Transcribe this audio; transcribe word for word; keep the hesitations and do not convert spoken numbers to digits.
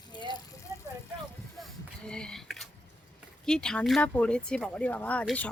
কি ঠান্ডা পড়েছে, বাবারে বাবা। আজ।